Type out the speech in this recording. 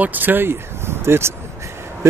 Ort zu Jetzt.